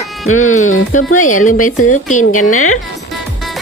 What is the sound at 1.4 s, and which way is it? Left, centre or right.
A woman's voice, left.